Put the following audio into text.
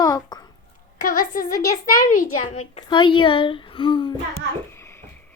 Yok. Kafasızı göstermeyeceğim mi? Hayır. Tamam.